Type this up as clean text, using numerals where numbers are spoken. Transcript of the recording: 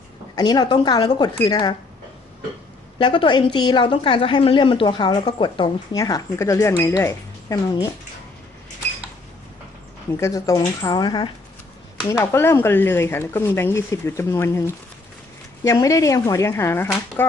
อันนี้เราต้องการแล้วก็กดคืนนะคะ แล้วก็ตัว MG เราต้องการจะให้มันเลื่อนบนตัวเขาแล้วก็กดตรงเนี้ยค่ะ มันก็จะเลื่อนมาเรื่อยเลื่อนมาตรงนี้ มันก็จะตรงเขานะคะ นี้เราก็เริ่มกันเลยค่ะ แล้วก็มีแบงค์20อยู่จำนวนหนึ่ง ยังไม่ได้เรียงหัวเรียงหางนะคะ ก็